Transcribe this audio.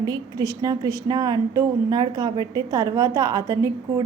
కృష్ణ కృష్ణ అంటూ ఉన్నాడు కాబట్టి తర్వాత అతనికి కూడా.